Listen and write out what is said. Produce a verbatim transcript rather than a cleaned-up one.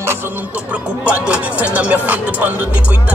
Mas eu não tô preocupado. Sai na minha frente, bando de coitado.